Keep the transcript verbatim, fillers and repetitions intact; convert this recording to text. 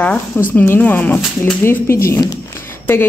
Os meninos amam, eles vivem pedindo. Peguei.